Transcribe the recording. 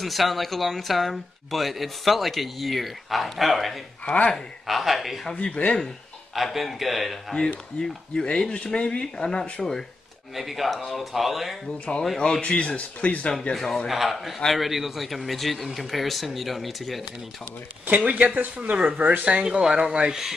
Doesn't sound like a long time, but it felt like a year. I know, right? Hi. Hi. How have you been? I've been good. You aged maybe? I'm not sure. Maybe gotten a little taller? A little taller? Oh Jesus, please don't get taller. I already look like a midget in comparison. You don't need to get any taller. Can we get this from the reverse angle? I don't like